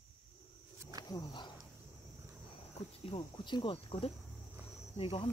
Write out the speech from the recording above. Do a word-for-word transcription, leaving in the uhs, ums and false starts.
이거 봐. 고, 이거 고친 거 같거든? 근데 이거 한.